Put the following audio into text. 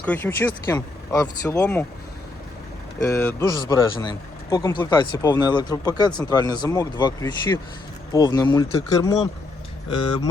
Хімчистки, а в цілому дуже збережений. По комплектації повний електропакет, центральний замок, два ключі, повне мультикермо.